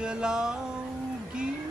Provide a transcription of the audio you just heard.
老。